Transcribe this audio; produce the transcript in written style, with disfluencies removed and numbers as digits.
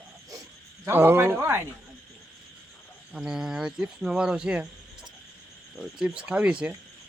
અને હવે ચિપ્સનો વારો છે, તો ચિપ્સ ખાવી છે.